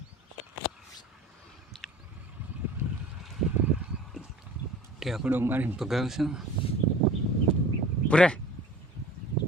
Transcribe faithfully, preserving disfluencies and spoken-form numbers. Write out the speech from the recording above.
ઢેકડો મારીને ભગાવશે. પૂરે.